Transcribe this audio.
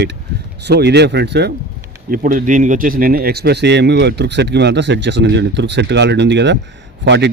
So ఇదే friends. ఇప్పుడు దీనికి వచ్చేసి నేను ఎక్స్ప్రెస్ ఏఎం తుర్క్ సెట్కి మాత్రం సెట్ చేస్తున్నాను. చూడండి, తుర్క్ సెట్ ఆల్రెడీ ఉంది కదా, 40.